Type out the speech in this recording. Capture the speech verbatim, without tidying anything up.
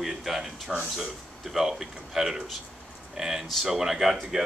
We had done in terms of developing competitors. And so when I got together